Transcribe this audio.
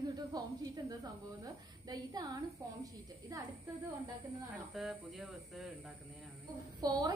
Form sheet എന്താ സംഭവം? ഇതാണ് ഫോം ഷീറ്റ്. ഇത് അടുത്തത് ഉണ്ടാക്കുന്നതാണ്. അടുത്ത പുതിയ ബസ് ഉണ്ടാക്കുന്നതിനാണ്. 4.